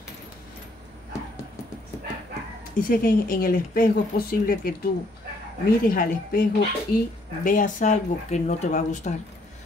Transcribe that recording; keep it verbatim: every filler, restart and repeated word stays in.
Dice que en, en el espejo es posible que tú mires al espejo y veas algo que no te va a gustar.